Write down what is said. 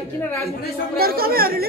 किन राजनीतिमा? तर तपाईँहरूले।